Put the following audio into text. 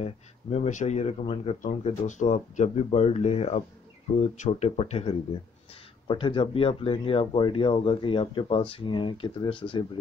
मैं हमेशा ये रिकमेंड करता हूँ कि दोस्तों आप जब भी बर्ड लें, आप छोटे पट्ठे ख़रीदें। पट्ठे जब भी आप लेंगे आपको आइडिया होगा कि ये आपके पास ही हैं, कितने अरसे से।